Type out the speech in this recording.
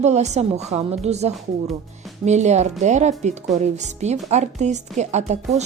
Мохаммеду Захуру. Мільярдера підкорив спів артистки, а також